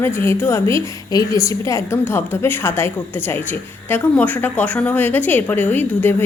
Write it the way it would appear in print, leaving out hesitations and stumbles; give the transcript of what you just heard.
যেহেতু আমি এই রেসিপিটা একদম ধপধপে সাদাই করতে চাইছি। দেখো মশলাটা কষানো হয়ে গেছে। এরপরে ওই দুধে।